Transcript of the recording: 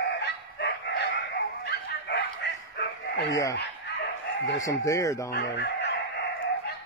Oh yeah, there's some deer down there.